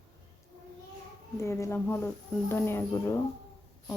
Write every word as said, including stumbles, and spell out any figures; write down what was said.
দিয়ে দিলাম হলুদ ধনিয়া গুঁড়ো।